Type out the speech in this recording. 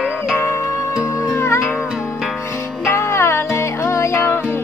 Đa lĕ ơ ayŏng